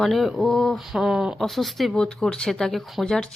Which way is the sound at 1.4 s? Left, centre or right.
Centre.